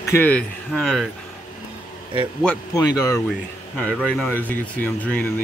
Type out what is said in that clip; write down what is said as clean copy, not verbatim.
Okay, alright. At what point are we? Alright, right now, as you can see, I'm draining the